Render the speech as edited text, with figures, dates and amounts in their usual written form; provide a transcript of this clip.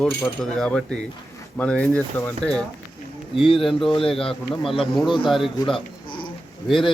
Load పడుతుంది కాబట్టి మనం ఏం చేస్తామంటే ఈ 2 రోజులే కాకుండా మళ్ళీ 3వ తారీఖు కూడా వేరే.